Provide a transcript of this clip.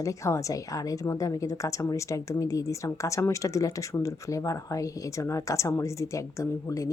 খাওয়া যায়। আর এর মধ্যে আমি কিন্তু কাঁচামরিচটা একদমই দিয়ে দিয়েছিলাম। কাঁচামরিচটা দিলে একটা সুন্দর ফ্লেভার হয়, এই জন্য আর কাঁচামরিচ দিতে একদমই ভুলিনি।